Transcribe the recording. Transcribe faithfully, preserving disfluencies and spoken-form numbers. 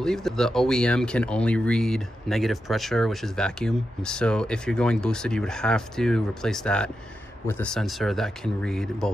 Believe that the O E M can only read negative pressure, which is vacuum. So if you're going boosted, you would have to replace that with a sensor that can read both.